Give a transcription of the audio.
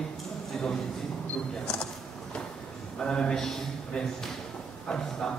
Les objectifs d'Opia. Madame et Messieurs, merci. Pakistan.